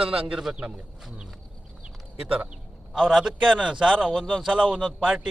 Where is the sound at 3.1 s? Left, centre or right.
Centre.